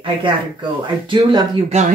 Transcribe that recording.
I gotta go. I do love you guys.